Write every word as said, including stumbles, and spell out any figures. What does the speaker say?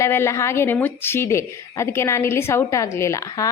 ಕೆಲವೆಲ್ಲ ಹಾಗೇನೆ ಮುಚ್ಚಿದೆ, ಅದಕ್ಕೆ ನಾನಿಲ್ಲಿ ಸೌಟ್ ಆಗಲಿಲ್ಲ.